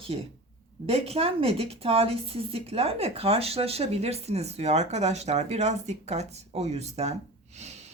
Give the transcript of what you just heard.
Ki beklenmedik talihsizliklerle karşılaşabilirsiniz diyor arkadaşlar. Biraz dikkat o yüzden.